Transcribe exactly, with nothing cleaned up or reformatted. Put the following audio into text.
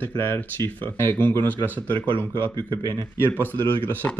Leclerc Chief. È comunque uno sgrassatore qualunque va più che bene. Io al posto dello sgrassatore